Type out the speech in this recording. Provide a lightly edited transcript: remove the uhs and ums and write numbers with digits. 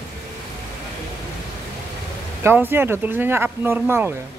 Kaosnya ada tulisannya abnormal ya.